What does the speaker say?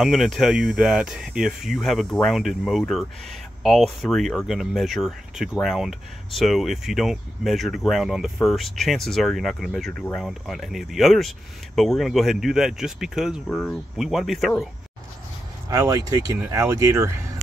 I'm going to tell you that if you have a grounded motor, all three are going to measure to ground. So if you don't measure to ground on the first, chances are you're not going to measure to ground on any of the others. But we're going to go ahead and do that just because we want to be thorough. I like taking an alligator